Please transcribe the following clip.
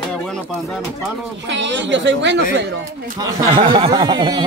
Bueno para andar en los palos. Sí, yo soy bueno, suegro.